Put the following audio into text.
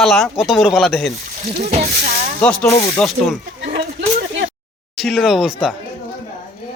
পালা কত বড় পালা দেখেন, 10 টন হবো, 10 টন। শিলের অবস্থা।